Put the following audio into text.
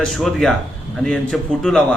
शोध घ्या आणि यांचे फोटो लावा.